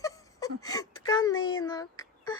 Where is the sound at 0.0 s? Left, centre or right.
Centre.